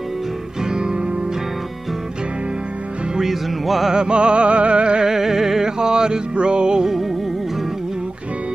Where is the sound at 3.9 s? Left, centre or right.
Right.